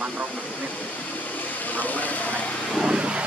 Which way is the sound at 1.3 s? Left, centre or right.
Left.